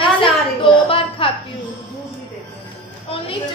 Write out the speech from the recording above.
दो बार खाती हूँ। ओनली।